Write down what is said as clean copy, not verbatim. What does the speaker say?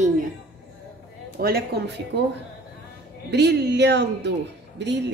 Olha como ficou brilhando, brilhando.